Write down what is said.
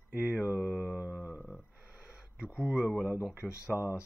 Et du coup, voilà, donc ça.